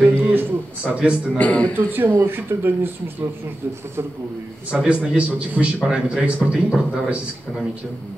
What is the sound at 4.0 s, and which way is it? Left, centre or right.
Speech, right.